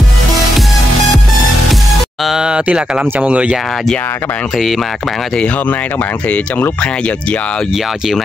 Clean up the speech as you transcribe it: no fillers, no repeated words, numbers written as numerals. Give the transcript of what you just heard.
Tí là Cà Lâm chào mọi người và các bạn. Thì mà các bạn ơi, thì hôm nay các bạn thì trong lúc 2 giờ chiều nay.